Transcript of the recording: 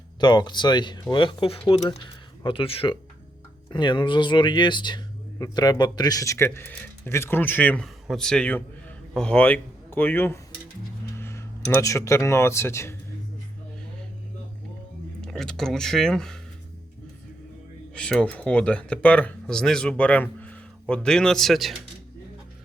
Так, цей легко входить. А тут що? Ні, ну зазор є. Тут треба трішечки відкручуємо оцею гайкою на 14. Відкручуємо. Все, входить. Тепер знизу беремо 11.